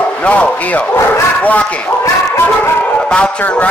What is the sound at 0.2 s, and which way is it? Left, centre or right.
A man's voice, centre.